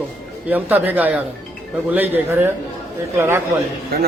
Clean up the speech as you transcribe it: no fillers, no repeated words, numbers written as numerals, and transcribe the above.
એ અમથા ભેગા આવ્યા હતા. મેં કીધું લઈ જાય ઘરે, એકલા રાખવાની.